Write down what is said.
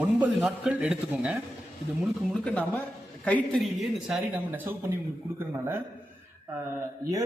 9 நாட்கள் எடுத்துக்கோங்க. இது முழுக்க முழுக்க நாம கைத்தறியிலேயே இந்த சாரீ நம்ம நெசவு பண்ணி உங்களுக்கு கொடுக்கறதுனால 7.